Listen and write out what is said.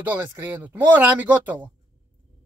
Dole skrenut. Moram i gotovo.